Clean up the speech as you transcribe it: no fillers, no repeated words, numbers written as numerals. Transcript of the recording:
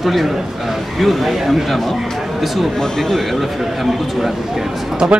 Totally एउटा pure family drama हो, त्यसको मध्येको एउटा फ्यामिलीको छोराको क्यारेक्टर। तपाईँ।